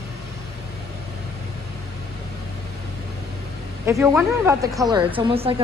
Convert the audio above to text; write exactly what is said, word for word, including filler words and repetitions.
If you're wondering about the color, it's almost like a